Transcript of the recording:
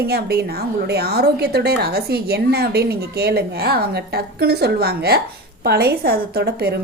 அப்படின்னா உங்களுடைய ஆரோக்கியத்தோடைய ரகசியம் என்ன அப்படின்னு நீங்கள் கேளுங்க, அவங்க டக்குன்னு சொல்லுவாங்க, பழைய சாதத்தோட பெருமை.